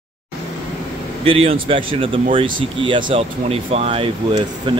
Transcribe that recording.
Video inspection of the Mori Seiki SL25 with